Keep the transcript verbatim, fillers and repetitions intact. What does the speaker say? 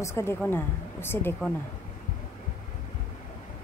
उसका देखो ना, उसे देखो ना।